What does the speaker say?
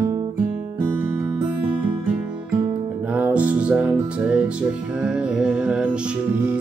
And now Suzanne takes your hand and she leads.